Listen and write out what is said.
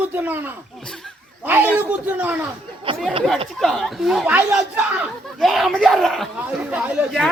குத்துனானா? வாயில குத்துனானா? அடிச்சுட்டான். வாயில வச்சா. ஏன் அமைதியா இருடா. வாயில.